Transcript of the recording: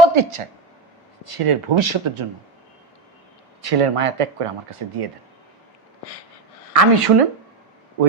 ইচ্ছায় ছেলের ভবিষ্যতের জন্য ছেলের মায়া ত্যাগ করে আমার কাছে দিয়ে দেন। আমি শুনেন। ওই।